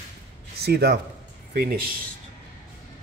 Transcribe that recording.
See the finish.